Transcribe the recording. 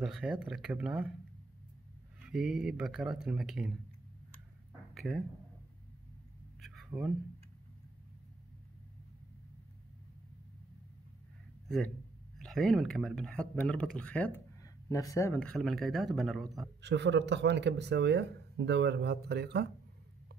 الخيط ركبناه في بكرة الماكينة. Okay، تشوفون زين. الحين بنكمل، بنربط الخيط نفسه، بندخل من القايدات وبنربطه. شوفوا الربطة اخواني كيف بسويها، ندور بهالطريقة.